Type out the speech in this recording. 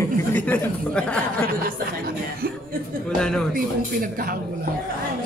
Nagkakagulo sa kanya. Wala naman po. Tipong pinagkakaguluhan.